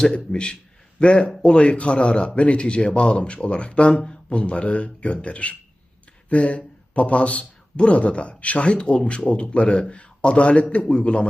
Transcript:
Etmiş ve olayı karara ve neticeye bağlamış olaraktan bunları gönderir. Ve papaz burada da şahit olmuş oldukları adaletli uygulama.